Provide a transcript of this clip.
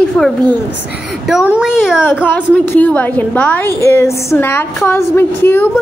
For beans. The only Cosmic Cube I can buy is Snack Cosmic Cube.